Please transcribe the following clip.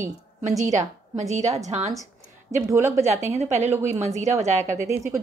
मंजीरा, मंजीरा, झांझ। जब ढोलक बजाते हैं तो पहले लोग मंजीरा बजाया करते थे, इसी को।